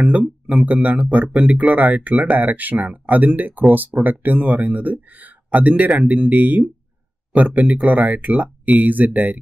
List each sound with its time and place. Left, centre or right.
0.6 s speech: right